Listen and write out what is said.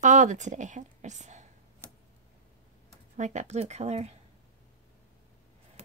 All the today headers. I like that blue color.